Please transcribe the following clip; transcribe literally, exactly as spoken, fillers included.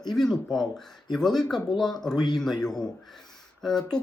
І він упав, і велика була руїна його. Е,